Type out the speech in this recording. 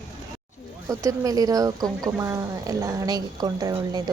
ಹುತ್ತದ ಮೇಲಿರೋ ಕುಂಕುಮ ಎಲ್ಲ ಹಣೆಗೆ ಇಕ್ಕೊಂಡ್ರೆ ಒಳ್ಳೆಯದು.